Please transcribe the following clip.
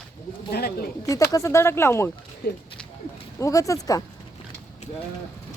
धडकले. तिथं कसं धडकला मग? उगच का?